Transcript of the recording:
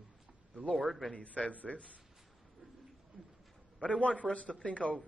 the Lord when he says this. But I want for us to think of